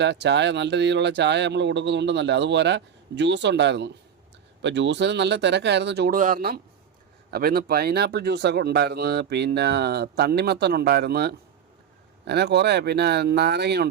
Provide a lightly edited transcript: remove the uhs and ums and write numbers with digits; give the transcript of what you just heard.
ചായ നല്ല രീതിയിലുള്ള ചായ നമ്മൾ കൊടുക്കുന്നുണ്ട്. നല്ല അതുപോലെ ജ്യൂസ് ഉണ്ടായിരുന്നു. അപ്പോൾ ജ്യൂസിന് നല്ല തിരക്കായിരുന്നു ചൂട് കാരണം. അപ്പോൾ ഇന്ന് പൈനാപ്പിൾ ജ്യൂസൊക്കെ ഉണ്ടായിരുന്നു, പിന്നെ തണ്ണിമത്തൻ ഉണ്ടായിരുന്നു, അങ്ങനെ കുറേ, പിന്നെ നാരങ്ങ.